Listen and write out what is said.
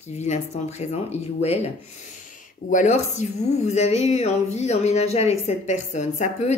Qui vit l'instant présent, il ou elle. Ou alors si vous, vous avez eu envie d'emménager avec cette personne. Ça peut